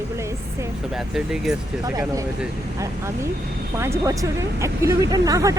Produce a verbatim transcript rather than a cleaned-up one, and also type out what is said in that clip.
এগুলো এসছে। সব অ্যাথলেটিক এসছে, সেখানেও এসেছে। আর আমি পাঁচ বছরে এক কিলোমিটার না হাঁটা।